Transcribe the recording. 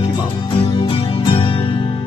Mama.